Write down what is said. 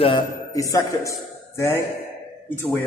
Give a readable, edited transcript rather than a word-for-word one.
The effectors, then it will.